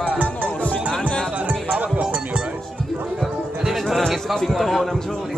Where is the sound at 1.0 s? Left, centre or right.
Left.